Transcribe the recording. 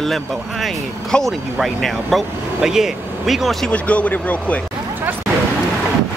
Limbo. I ain't holding you right now, bro. But yeah, we gonna see what's good with it real quick.